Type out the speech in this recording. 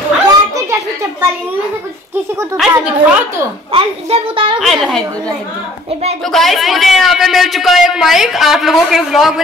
Jacket या फिर चप्पल, इनमें से कुछ किसी को तो उतारो। दिखाओ तो। जब उतारो। तो गाइस मुझे यहाँ पे मिल चुका है एक माइक। आप लोगों के व्लॉग।